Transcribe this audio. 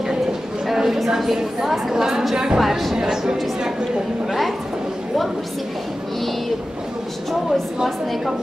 Розкажіть, будь ласка, власне, чи вперше берете участь у такому проєкті, такому конкурсі, і що ось, власне, яка